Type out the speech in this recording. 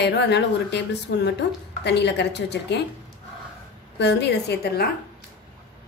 அதனால் ஒரு table spoon மட்டும் தண்ணியில் கரைச்சி வச்சுருக்கேன். இப்போ வந்து இதை சேர்த்துடலாம்.